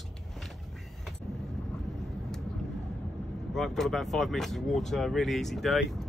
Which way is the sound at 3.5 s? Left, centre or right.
Centre.